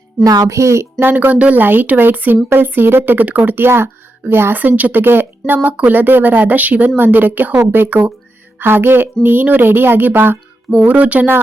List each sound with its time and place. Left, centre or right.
0.3 s speech: right
1.0 s speech: right
5.6 s speech: right